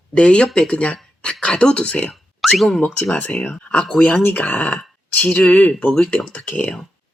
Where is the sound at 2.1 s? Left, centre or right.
Centre.